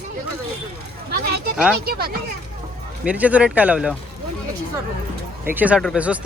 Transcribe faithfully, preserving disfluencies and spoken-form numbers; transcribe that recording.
हा? मिरचीचं रेट काय लावलं? एकशे साठ रुपये. स्वस्त.